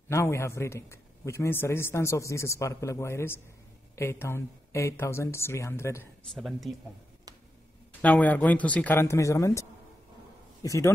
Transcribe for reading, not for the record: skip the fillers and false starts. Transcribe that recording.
Now we have reading, which means the resistance of this spark plug wire is 8370 ohm. Now we are going to see current measurement. If you don't